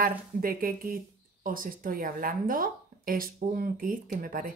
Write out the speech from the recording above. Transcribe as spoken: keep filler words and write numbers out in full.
¿De qué kit os estoy hablando? Es un kit que me parece